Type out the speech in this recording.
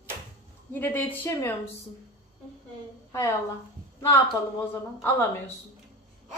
Yine de yetişemiyor musun? Hay Allah. Ne yapalım o zaman? Alamıyorsun.